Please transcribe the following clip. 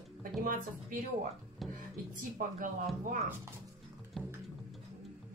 Подниматься вперед, идти по головам.